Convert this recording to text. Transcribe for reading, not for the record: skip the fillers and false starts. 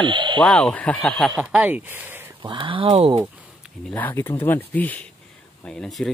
Wow. Wow. Ini lagi teman-teman. Wih, mainan si.